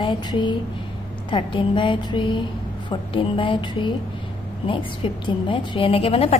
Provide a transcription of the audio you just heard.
By 3, 13 by 3, 14 by 3, next 15 by 3, এনেকৈ মানে।